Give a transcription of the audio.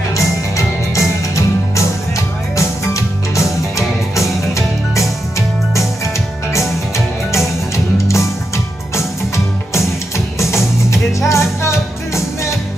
Hitchhike up to Memphis.